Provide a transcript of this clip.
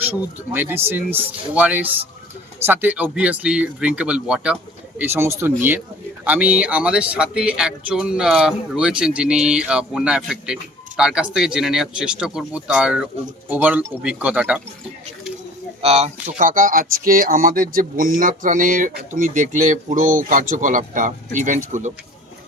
ওষুধ, medicines, ORS, সাথে obviously drinkable water, এই সমস্ত নিয়ে আমি আমাদের সাথে একজন রয়েছেন যিনি বন্যা এফেক্টেড, তার কাছ থেকে জেনে নেওয়ার চেষ্টা করব তার ওভারঅল অভিজ্ঞতাটা। তো কাকা, আজকে আমাদের যে বন্যা ত্রাণের তুমি দেখলে পুরো কার্যকলাপটা, ইভেন্টগুলো।